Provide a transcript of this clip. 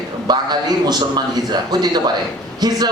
বাঙালি মুসলমান হিজড়া হইতেই তো পারে। হিজড়া।